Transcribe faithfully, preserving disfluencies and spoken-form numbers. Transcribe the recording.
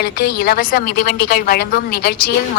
இலவச மிதிவண்டிகள் வழங்கும் நிகழ்ச்சியில்.